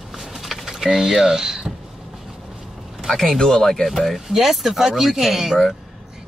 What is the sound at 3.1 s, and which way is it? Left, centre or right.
Speech, centre.